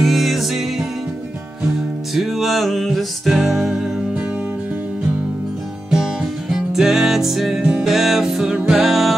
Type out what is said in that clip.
Easy to understand. Dancing around.